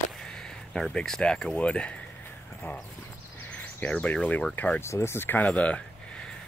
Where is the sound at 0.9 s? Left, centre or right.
Centre.